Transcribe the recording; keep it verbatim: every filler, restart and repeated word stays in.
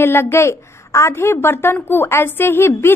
लग गए। आधे बर्तन को ऐसे ही बीच।